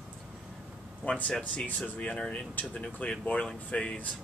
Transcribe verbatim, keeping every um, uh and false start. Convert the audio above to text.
Once that ceases, we enter into the nucleated boiling phase.